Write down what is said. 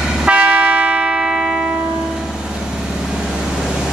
(no speech)